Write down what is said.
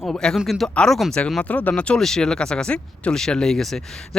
এখন কিন্তু আরও কমছে, এখন মাত্র ধরেন 40 রিয়ালের কাছাকাছি, 40 রিয়াল লেগে গেছে।